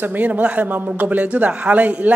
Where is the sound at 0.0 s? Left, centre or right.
Right.